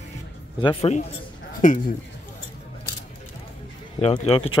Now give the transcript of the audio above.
Is that free? Y'all can try.